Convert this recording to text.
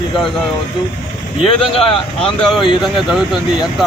గారు కావచ్చు, ఏ విధంగా ఆంధ్రాలో ఈ విధంగా జరుగుతుంది, ఎంత.